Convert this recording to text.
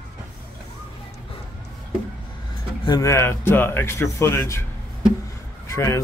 And that extra footage.